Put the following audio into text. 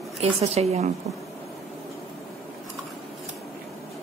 ऐसा चाहिए हमको।